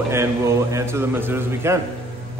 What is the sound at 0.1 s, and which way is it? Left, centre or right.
Speech, centre.